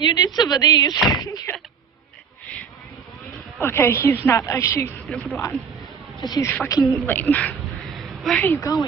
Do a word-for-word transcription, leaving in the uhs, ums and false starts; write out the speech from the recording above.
You need some of these. Okay, he's not actually gonna put them on. Because he's fucking lame. Where are you going?